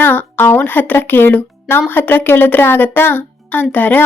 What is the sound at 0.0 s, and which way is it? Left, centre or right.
A woman's voice, left.